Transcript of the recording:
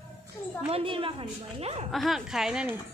मन्दिरमा खानु भएन? अह, खाएन नि।